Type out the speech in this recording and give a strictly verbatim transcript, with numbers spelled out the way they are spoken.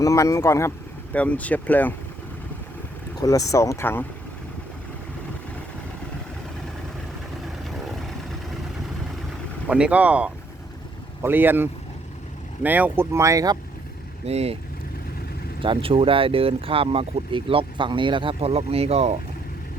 น้ำมันก่อนครับ เติมเชื้อเพลิง คนละสองถัง วันนี้ก็ เปลี่ยน แนวขุดใหม่ครับ นี่ จานชูได้เดินข้ามมาขุดอีกล็อกฝั่งนี้แล้วครับเพราะล็อกนี้ก็